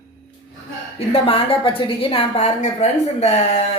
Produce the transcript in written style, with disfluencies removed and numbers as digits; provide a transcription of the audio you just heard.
இந்த மாங்காய் பச்சடிக்கு நான் பாருங்கள் ஃப்ரெண்ட்ஸ், இந்த